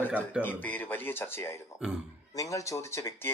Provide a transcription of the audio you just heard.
ഈ പേര് വലിയ ചർച്ചയായിരുന്നു. നിങ്ങൾ ചോദിച്ച വ്യക്തിയെ.